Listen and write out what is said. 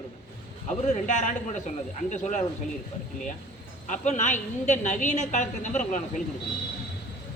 அவர் 2000 ஆண்டுக்கு முன்னாடி சொன்னது, அந்த சொல்ல அவர் சொல்லியிருப்பார் இல்லையா? அப்போ நான் இந்த நவீன காலத்துக்கு மாதிரி உங்களை நான் சொல்லிக் கொடுக்கணும்.